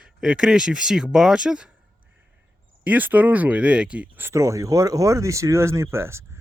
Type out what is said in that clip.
Криші всіх бачить і сторожує, де який строгий, гордий, серйозний пес.